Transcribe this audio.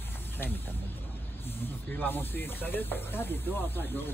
Daj mi tam mobil. Lamo si tade? Tade do a tade.